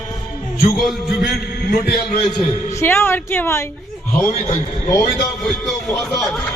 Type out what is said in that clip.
যুগল জুবিন নটিয়াল রয়েছে। সে আবার কে ভাই? নবমিতা বৈদ্য মহাশয়।